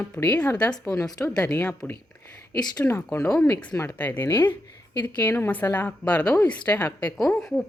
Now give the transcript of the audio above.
ಪುಡಿ, ಅರ್ಧ ಸ್ಪೂನಷ್ಟು ಧನಿಯಾ ಪುಡಿ, ಇಷ್ಟನ್ನು ಹಾಕ್ಕೊಂಡು ಮಿಕ್ಸ್ ಮಾಡ್ತಾಯಿದ್ದೀನಿ. ಇದಕ್ಕೇನು ಮಸಾಲ ಹಾಕಬಾರ್ದು, ಇಷ್ಟೇ ಹಾಕಬೇಕು.